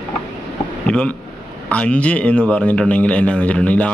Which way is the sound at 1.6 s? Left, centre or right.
Left.